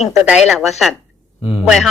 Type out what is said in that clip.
ตัวใดล่ะว่าซั่น บ่ให้เฮา